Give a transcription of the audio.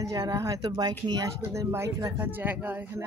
যারা হয়তো বাইক নিয়ে আসে তাদের বাইক রাখার জায়গা এখানে।